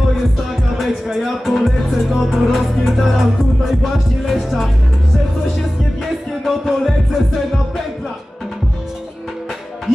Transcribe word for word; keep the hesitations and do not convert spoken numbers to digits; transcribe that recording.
To jest taka beczka, ja polecę, no to rozpierdalam tutaj właśnie leszcza. Że coś jest niebieskie, no to lecę se na pętla.